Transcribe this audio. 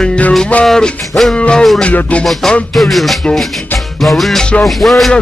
En el mar, en la orilla con bastante viento, la brisa juega.